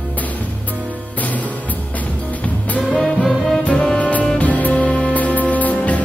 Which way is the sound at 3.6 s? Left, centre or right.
Centre.